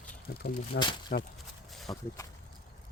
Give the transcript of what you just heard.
잠깐만, 놔봐, 놔봐. 아, 그래.